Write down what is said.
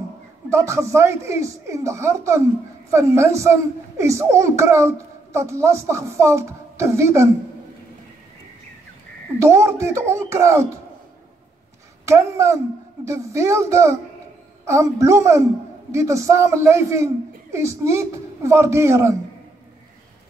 Dat gezaaid is in de harten van mensen is onkruid dat lastig valt te wieden. Door dit onkruid kan men de weelde aan bloemen die de samenleving is niet waarderen.